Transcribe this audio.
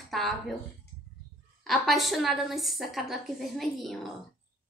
Confortável. Apaixonada nesse secador aqui vermelhinho, ó.